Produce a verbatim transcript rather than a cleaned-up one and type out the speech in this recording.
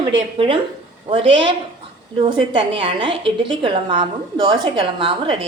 ഇവിടെ എപ്പോഴും ഒരേ ലൂസിൽ തന്നെയാണ് ഇഡ്ഡലിക്കുള്ള മാവും ദോശയ്ക്കുള്ള മാവും റെഡി.